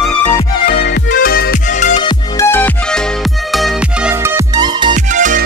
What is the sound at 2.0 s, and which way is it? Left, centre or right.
Music, centre.